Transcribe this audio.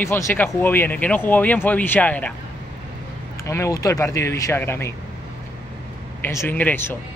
Fonseca jugó bien. El que no jugó bien fue Villagra. No me gustó el partido de Villagra a mí. En su ingreso.